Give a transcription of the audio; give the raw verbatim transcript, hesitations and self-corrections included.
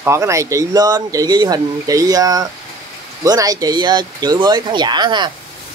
Còn cái này chị lên chị ghi hình, chị uh, bữa nay chị uh, chửi bới khán giả ha.